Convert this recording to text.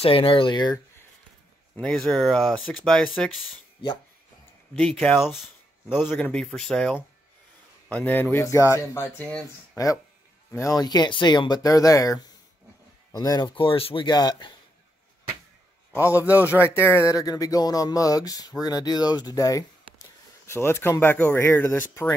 Saying earlier, and these are 6x6 decals. Those are going to be for sale. And then we've got 10 by 10s. Yep. Well, you can't see them, but they're there. And then, of course, we got all of those right there that are going to be going on mugs. We're going to do those today. So let's come back over here to this print.